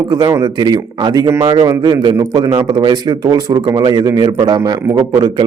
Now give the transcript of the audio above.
தான் வந்து தெரியும். அதிகமாக வந்து இந்த 30-40 வயசுலேயும் தோல் சுருக்கமெல்லாம் எதுவும் ஏற்படாமல் முகப்பருக்கள்,